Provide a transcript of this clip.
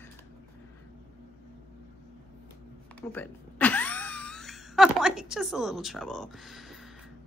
Open. I'm like just a little trouble.